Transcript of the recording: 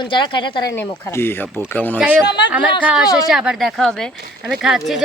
যারা খায় না তারা নেমো খারাপ। কি আপু কেমন হয়েছে? যাই হোক, আমার খাওয়া শেষে আবার দেখা হবে। আমি খাচ্ছি।